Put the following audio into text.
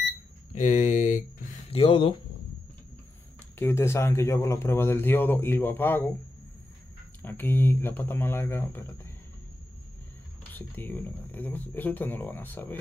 Diodo. Que ustedes saben que yo hago la prueba del diodo y lo apago. Aquí la pata más larga, espérate. Positivo, eso ustedes no lo van a saber.